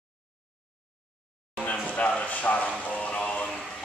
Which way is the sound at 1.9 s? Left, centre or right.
Left.